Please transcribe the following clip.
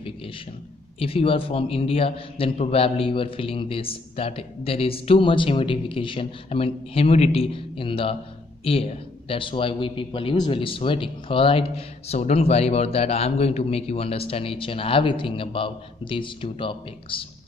If you are from India, then probably you are feeling this, that there is too much humidification, I mean humidity in the air. That's why we people usually sweating. Alright, so don't worry about that. I'm going to make you understand each and everything about these two topics.